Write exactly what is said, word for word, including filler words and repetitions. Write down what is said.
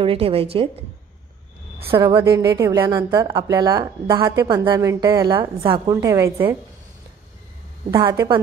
एवढे ठेवायचे आहेत. सर्व दिंडे ठेवल्यानंतर आपल्याला दहा ते पंधरा मिनटं याला झाकून ठेवायचे. दहा ते पंधरा.